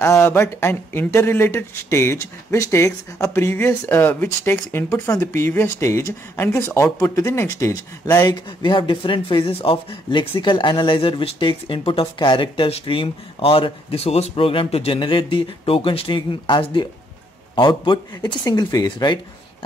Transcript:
but an interrelated stage which takes a previous which takes input from the previous stage and gives output to the next stage. Like we have different phases of lexical analyzer, which takes input of character stream or the source program to generate the token stream as the output. It's a single phase, right?